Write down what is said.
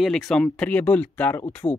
Det är liksom tre bultar och två.